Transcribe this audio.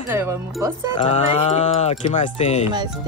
Eu amo você também. Ah, o que mais tem aí? Que mais